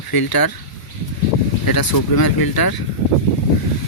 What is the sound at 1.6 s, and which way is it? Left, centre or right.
Speech, left.